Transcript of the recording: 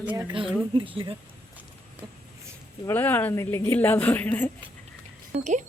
കാണുന്നില്ല. ഇവളെ കാണുന്നില്ലെങ്കിൽ ഇല്ലാന്ന് പറയണേ. ഓക്കെ.